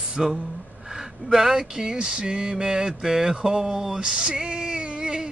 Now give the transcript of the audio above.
そう抱きしめてほしい。